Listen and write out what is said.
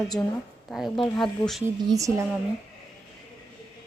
জন্য। তার একবার ভাত বসিয়ে দিয়েছিলাম আমি।